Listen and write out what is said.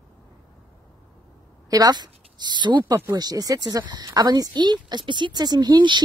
Heb auf. Super Bursche, ihr seht also, aber wenn ich als Besitzer es ihm hinschiebe,